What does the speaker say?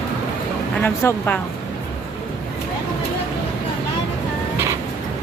เอาน้ำส้มเปล่า